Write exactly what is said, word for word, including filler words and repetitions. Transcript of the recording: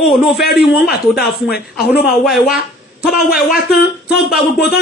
O ló fẹ́ rí wọn wà tó dáa fún ẹ, àwọn ló máa wá ẹ wá. Tó bá wá ẹ wá tán, tó gba gbogbo tó.